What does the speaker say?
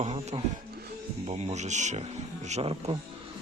Багато, бо може ще жарко.